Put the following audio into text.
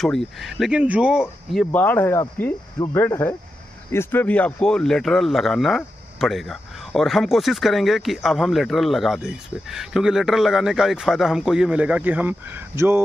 छोड़िए, लेकिन जो ये बाड़ है आपकी, जो बेड है, इस पे भी आपको लेटरल लगाना पड़ेगा। और हम कोशिश करेंगे कि अब हम लेटरल लगा दें इस पर, क्योंकि लेटरल लगाने का एक फ़ायदा हमको ये मिलेगा कि हम जो